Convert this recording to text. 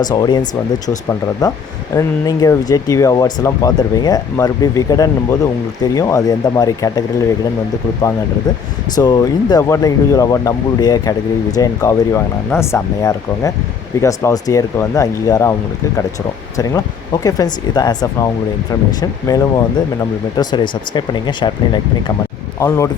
Audience வந்து choose பண்ணுறது தான். நீங்கள் விஜய் டிவி அவார்ட்ஸ் எல்லாம் பார்த்துருப்பீங்க. மறுபடியும் விகடன் போது உங்களுக்கு தெரியும் அது எந்த மாதிரி கேட்டகரியில் விகடன் வந்து கொடுப்பாங்கன்றது. ஸோ இந்த அவார்டில் இண்டிவிஜுவல் அவார்ட் நம்மளுடைய கேட்டகரி விஜய் அண்ட் காவேரி வாங்கினாங்கன்னா செம்மையாக இருக்குங்க. Because last இயருக்கு வந்து அங்கீகாரம் அவங்களுக்கு கிடச்சிரும். சரிங்களா? ஓகே ஃப்ரெண்ட்ஸ், இதான் ஆஸ் ஆஃப் now உங்களுடைய இன்ஃபர்மேஷன். மேலும் வந்து நம்ம மெட்ரோ ஸ்டோரியை சப்ஸ்கிரைப் பண்ணிங்க, ஷேர் பண்ணி, லைக் பண்ணி, கமெண்ட், ஆல்.